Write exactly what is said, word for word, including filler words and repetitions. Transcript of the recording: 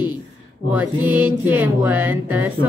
我今见闻得受。